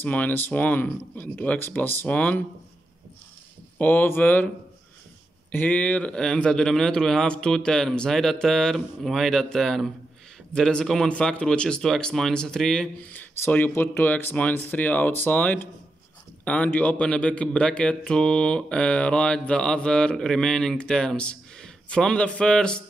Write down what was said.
Minus 1 into x plus 1 over, here in the denominator we have two terms, هيدا term وهيدا term. There is a common factor which is 2x minus 3, so you put 2x minus 3 outside and you open a big bracket to write the other remaining terms. From the first